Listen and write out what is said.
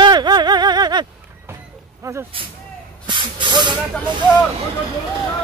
Hei. Mas.